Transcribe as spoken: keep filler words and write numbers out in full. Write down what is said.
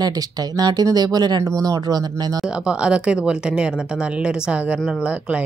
ഇഷ്ടമായി. നാട്ടിൽ നിന്ന് ഇതേപോലെ രണ്ട് മൂന്ന് ഓർഡർ വന്നിട്ടുണ്ടായിരുന്നു. അപ്പോൾ അതൊക്കെ ഇതുപോലെ തന്നെയായിരുന്നു കേട്ടോ. നല്ലൊരു സഹകരണമുള്ള ക്ലയൻറ്റ്.